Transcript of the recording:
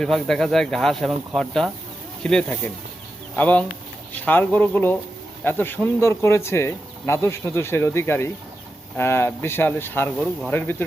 বেশিরভাগ দেখা যায় ঘাস এবং খড়টা খিলে থাকেন। এবং ষাঁড় গরুগুলো এত সুন্দর করেছে, নাদুস নুদুসের অধিকারী, বিশাল ষাঁড় গরু ঘরের ভিতর।